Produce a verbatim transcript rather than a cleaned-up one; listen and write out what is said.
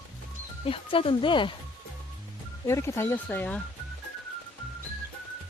이 흑자도인데 이렇게 달렸어요.